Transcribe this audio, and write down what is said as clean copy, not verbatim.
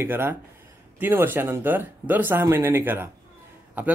करा, 3 वर्षानंतर दर 6 महिन्यांनी करा. आपल्याला.